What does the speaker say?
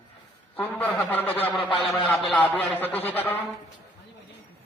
सुंदर असा फलंदाजी आपण पाहायला मिळाला आपल्याला अभि आणि सतीश याच्याकडून.